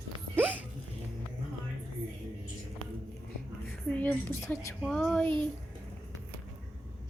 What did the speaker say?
Şuraya bu saç vay.